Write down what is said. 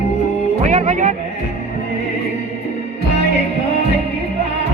พยศพยศ ไม่เคยคิดว่า